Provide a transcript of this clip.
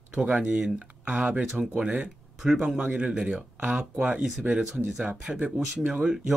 도가니인 아합의 정권에 불방망이를 내려 아합과 이세벨의 선지자 850명을